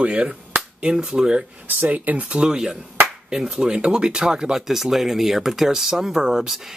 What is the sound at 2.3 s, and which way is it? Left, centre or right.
Speech, centre.